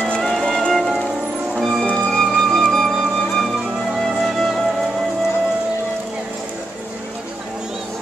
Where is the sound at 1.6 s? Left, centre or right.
Centre.